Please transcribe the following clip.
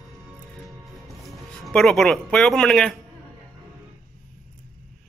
பொறுமை பொறுமை, போய் ஓப்பன் பண்ணுங்க.